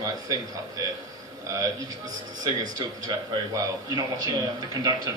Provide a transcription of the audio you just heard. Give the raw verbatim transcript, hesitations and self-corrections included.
Might think up here. Uh, you, the singers still project very well. You're not watching Yeah. the conductor.